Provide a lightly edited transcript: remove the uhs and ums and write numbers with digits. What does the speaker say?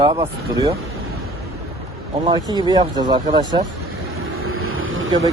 Daha basit duruyor. Onlarki gibi yapacağız arkadaşlar. Göbek.